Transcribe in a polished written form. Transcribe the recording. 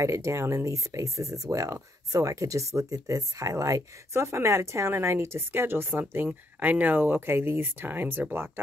Write it down in these spaces as well. So I could just look at this highlight. So if I'm out of town and I need to schedule something, I know, okay, these times are blocked.